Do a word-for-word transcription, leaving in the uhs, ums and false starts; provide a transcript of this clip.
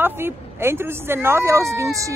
Entre os dezenove aos vinte.